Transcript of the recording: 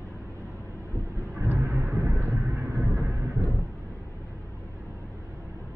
(no speech)